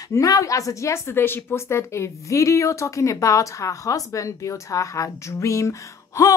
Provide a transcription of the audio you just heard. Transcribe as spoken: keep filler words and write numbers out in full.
Now, as of yesterday, she posted a video talking about her husband built her her dream home.